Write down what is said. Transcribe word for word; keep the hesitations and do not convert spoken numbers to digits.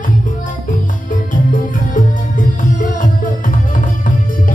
Ati.